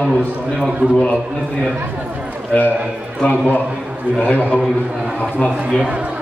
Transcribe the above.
Wada soconay baan kuuri, walaal, nanta yar Qur-aanku waa Ilaahay waxa weeye mataqaanaa caafimaad siiyo.